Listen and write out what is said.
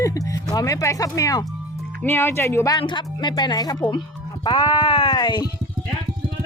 เราไม่ไปครับแมว แมวจะอยู่บ้านครับ ไม่ไปไหนครับผมไป